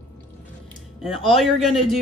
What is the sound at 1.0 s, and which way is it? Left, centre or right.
Music, centre.